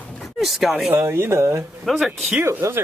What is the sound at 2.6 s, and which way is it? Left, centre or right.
Speech, right.